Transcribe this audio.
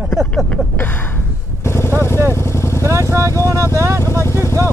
Travis said, can I try going up that? I'm like, dude, go.